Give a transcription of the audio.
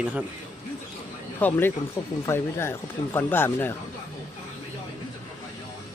นะครับ ท่อมันเล็กผมควบคุมไฟไม่ได้ควบคุมควันบ้าไม่ได้ครับ